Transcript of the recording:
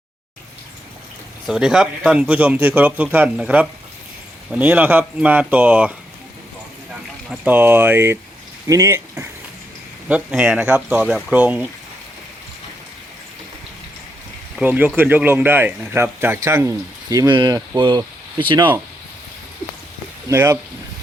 สวัสดีครับท่านผู้ชมที่เคารพทุกท่านนะครับ วันนี้เราครับมาต่อ มินิ รถแห่นะครับ ต่อแบบโครงยกขึ้นยกลงได้นะครับ จากช่างฝีมือ professional นะครับ